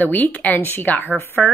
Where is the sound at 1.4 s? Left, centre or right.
Centre.